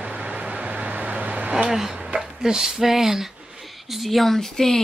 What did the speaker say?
This fan is the only thing.